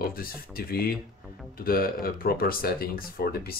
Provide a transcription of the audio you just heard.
Of this TV to the proper settings for the PC.